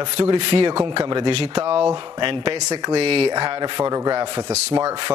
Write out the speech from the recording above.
Fotografia com câmara digital, and basically how to photograph with a smartphone.